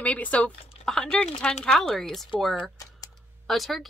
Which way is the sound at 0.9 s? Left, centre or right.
Centre.